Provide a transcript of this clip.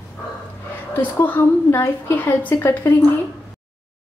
तो इसको हम नाइफ की हेल्प से कट करेंगे।